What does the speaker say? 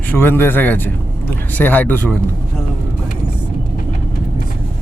Suvendu এসে গেছে, say hi to Suvendu.